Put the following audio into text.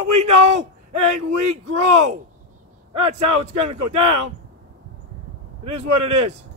We know and we grow. That's how it's going to go down. It is what it is.